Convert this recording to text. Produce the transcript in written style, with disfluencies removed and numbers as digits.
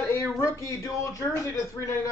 A rookie dual jersey to 399.